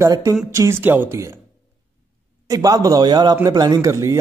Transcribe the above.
Directing चीज़ क्या होती है? एक बात बताओ यार, आपने प्लानिंग कर ली।